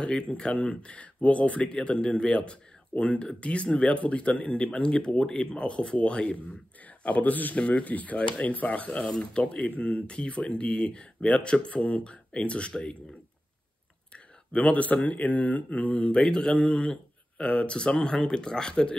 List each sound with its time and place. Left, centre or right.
0.0 s speech: left
14.1 s speech: left